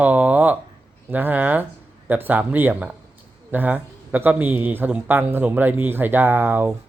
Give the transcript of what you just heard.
นะฮะแบบสามเหลี่ยมอะนะฮะแล้วก็มีขนมปังขนมอะไรมีไข่ดาว